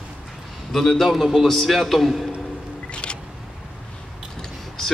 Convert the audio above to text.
Донедавна було святом.